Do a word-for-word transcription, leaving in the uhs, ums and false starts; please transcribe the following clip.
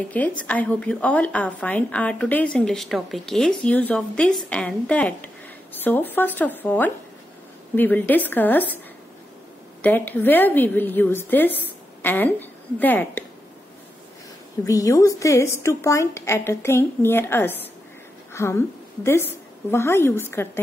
Kids, I hope you all are fine. Our today's English topic is use of this and that. So first of all, we will discuss that where we will use this and that. We use this to point at a thing near us. हम this वहाँ use करते